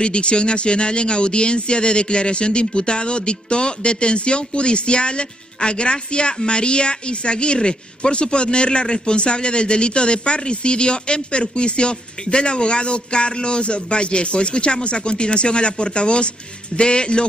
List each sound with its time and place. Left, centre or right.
0.0 s speech: left